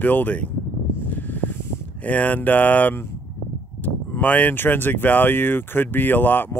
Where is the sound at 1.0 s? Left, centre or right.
Left.